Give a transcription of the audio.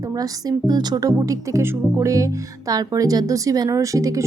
তোমরা সিম্পল ছোটো বুটিক থেকে শুরু করে তারপরে জারদোসি বেনারসি থেকে।